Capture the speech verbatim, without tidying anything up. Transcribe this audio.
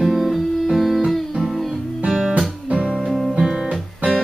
(no speech)